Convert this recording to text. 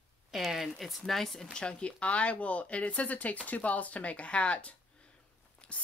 And it's nice and chunky. And it says it takes 2 balls to make a hat.